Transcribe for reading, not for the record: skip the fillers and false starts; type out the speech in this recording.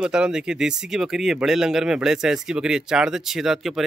बता रहा हूँ, देखिए देसी की बकरी है, बड़े लंगर में बड़े साइज की बकरी है, 4 से 6 दांत के ऊपर।